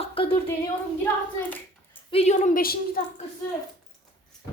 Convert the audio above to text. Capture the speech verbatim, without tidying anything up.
Dakikadır deniyorum, gir artık. Videonun beşinci dakikası.